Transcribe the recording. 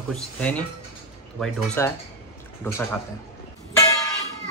कुछ है नहीं तो भाई डोसा है, डोसा खाते हैं।